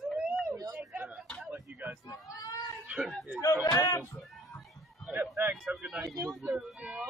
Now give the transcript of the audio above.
Let you guys know. Go Rams! Yeah, thanks. Have a good night.